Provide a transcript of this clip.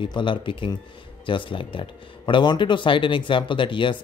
People are picking just like that. But I wanted to cite an example that yes,